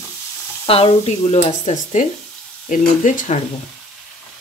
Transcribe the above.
পাউরুটিগুলো আস্তে আস্তে এর মধ্যে ছাড়বো।